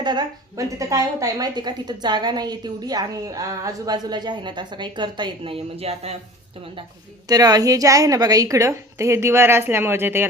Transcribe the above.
दादा, पण तिथं काय होत आहे माहिती आहे का, तिथं जागा नाही आहे तेवढी आणि आजूबाजूला जे आहे ना तसं काही करता येत नाहीये. म्हणजे आता तुम्हाला दाखवते. तर हे जे आहे ना बघा इकडं, तर हे दिवार असल्यामुळे जे ते.